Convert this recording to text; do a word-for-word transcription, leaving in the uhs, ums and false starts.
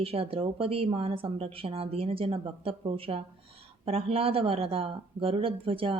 ద్రౌపదీ మాన సంరక్షణ, దీనజన భక్తప్రోష, ప్రహ్లాద వరద, గరుడధ్వజ.